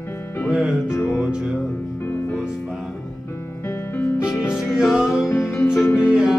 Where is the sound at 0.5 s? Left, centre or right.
Centre.